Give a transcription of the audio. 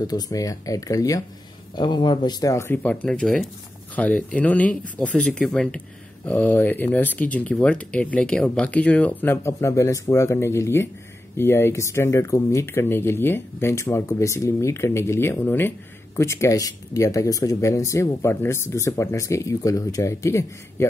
तो उसमें ऐड कर लिया। अब हमारा बचता है आखिरी पार्टनर जो है खालिद। इन्होंने office equipment invest की जिनकी वर्थ 8 लाख है और बाकी जो अपना अपना बैलेंस पूरा करने के लिए या एक स्टैंडर्ड को मीट करने के लिए, बेंचमार्क को बेसिकली मीट करने के लिए उन्होंने कुछ कैश दिया था कि उसका जो बैलेंस है वो पार्टनर्स दूसरे पार्टनर्स के इक्वल हो जाए, ठीक है। या।